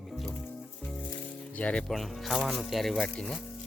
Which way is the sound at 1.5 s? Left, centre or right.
Left.